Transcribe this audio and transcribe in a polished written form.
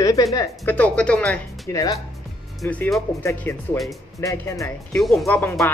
ขียนไม่เป็นด้วยกระจกกระจกหน่อยอยู่ไหนละ ดูซิว่าผมจะเขียนสวยได้แค่ไหน คิ้วผมก็บางๆ